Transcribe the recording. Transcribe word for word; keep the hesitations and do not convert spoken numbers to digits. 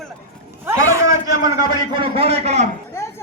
கொடக்கநாச்சியம்மன் கபடி குழு கோரைக்குளம்.